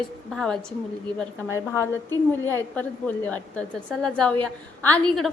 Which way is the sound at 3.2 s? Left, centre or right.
Centre.